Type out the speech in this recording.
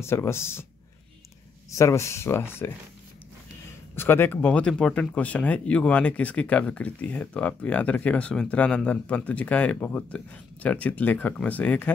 सर्वस्व से। उसका बाद एक बहुत इंपॉर्टेंट क्वेश्चन है, युगवाणी किसकी काव्यकृति है? तो आप याद रखिएगा सुमित्रानंदन पंत जी का, ये बहुत चर्चित लेखक में से एक है।